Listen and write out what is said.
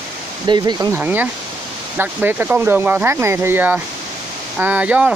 Đi phải cẩn thận nhé. Đặc biệt là con đường vào thác này thì do là